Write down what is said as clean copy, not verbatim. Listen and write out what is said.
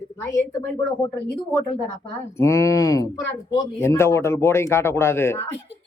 எந்த மாதிரி கூட ஹோட்டல், இதுவும் ஹோட்டல் தானாப்பா? ம். சூப்பரா இருக்கு, போதும். எந்த ஹோட்டல் போர்டையும் காட்டக்கூடாது.